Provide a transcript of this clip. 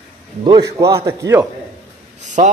Dois quartos aqui, ó. Sala.